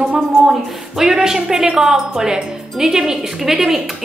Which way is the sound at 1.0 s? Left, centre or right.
Centre.